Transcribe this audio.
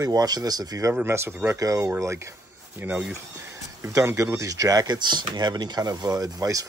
Watching this, if you've ever messed with Ricco or like, you know, you've done good with these jackets and you have any kind of advice.